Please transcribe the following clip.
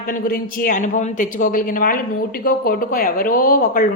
గురించి అనుభవం తెచ్చుకోగలిగిన వాళ్ళు నూటికో కోటికో ఎవరో ఒకళ్ళు.